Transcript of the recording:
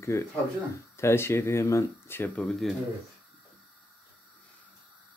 Çünkü Tabii canım. tel şehri hemen şey yapabiliyor. Evet.